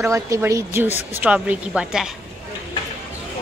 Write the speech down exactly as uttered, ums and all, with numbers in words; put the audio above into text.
और इतनी बड़ी जूस स्ट्रॉबेरी की बात है।